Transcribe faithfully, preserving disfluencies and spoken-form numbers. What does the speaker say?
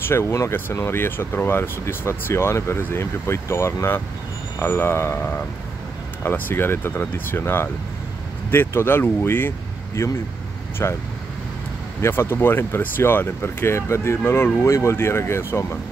C'è uno che se non riesce a trovare soddisfazione, per esempio, poi torna alla, alla sigaretta tradizionale. Detto da lui, io mi, cioè, mi ha fatto buona impressione, perché per dirmelo lui vuol dire che insomma.